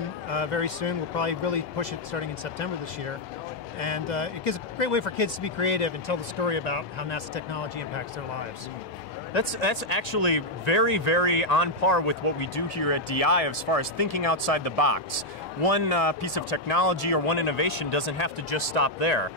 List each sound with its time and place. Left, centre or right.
0.3 s speech: left
3.8 s speech: left